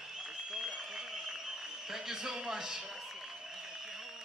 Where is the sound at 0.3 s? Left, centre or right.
Centre.